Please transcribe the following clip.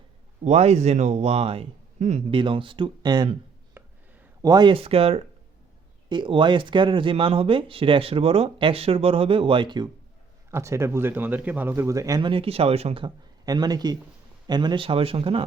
Y যেন Y belongs to N, Y square, Y স্কোয়ারের যে মান হবে সেটা 100-র বড়, 100-র বড় হবে ওয়াই কিউব। আচ্ছা, এটা বুঝাই তোমাদেরকে, ভালো করে বুঝাই। এন মানে কি? স্বাভাবিক সংখ্যা। এন মানে কি? এন মানে স্বাভাবিক সংখ্যা না?